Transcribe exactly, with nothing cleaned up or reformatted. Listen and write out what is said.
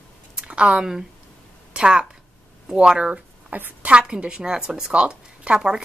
um, tap water, tap conditioner, that's what it's called, tap water.